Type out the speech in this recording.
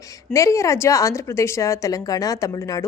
ನೆರೆಯ ರಾಜ್ಯ ಆಂಧ್ರಪ್ರದೇಶ, ತೆಲಂಗಾಣ, ತಮಿಳುನಾಡು.